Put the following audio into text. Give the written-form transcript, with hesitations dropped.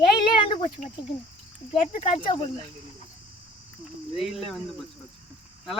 வெயிலே வந்து போச்சு சிக்கன். இப்போ எடுத்து கடிச்சா போதும். வெயில்ல வந்து போச்சு. நல்லா.